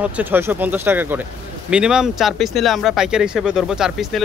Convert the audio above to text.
হচ্ছে 650 টাকা করে। মিনিমাম 4 পিস নিলে আমরা পাইকারি হিসেবে ধরবো, 4 পিস নিলে।